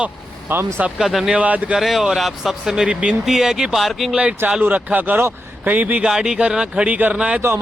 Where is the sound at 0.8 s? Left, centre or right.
Centre.